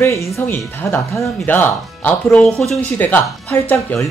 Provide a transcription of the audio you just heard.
인성이 다 나타납니다. 앞으로 호중시대가 활짝 열릴.